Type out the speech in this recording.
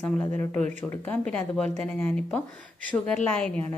നമ്മളതിലോട്ട് ഒഴിച്ചു കൊടുക്കാം. പിന്നെ അതുപോലെ തന്നെ ഞാനിപ്പോൾ ഷുഗർ ലായനിയാണ്.